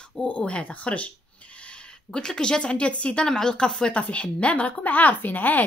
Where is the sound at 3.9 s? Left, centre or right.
Left.